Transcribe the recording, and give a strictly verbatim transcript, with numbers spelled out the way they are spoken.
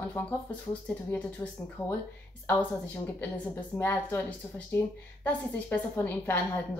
Und von Kopf bis Fuß tätowierte Tristan Cole ist außer sich und gibt Elizabeth mehr als deutlich zu verstehen, dass sie sich besser von ihm fernhalten.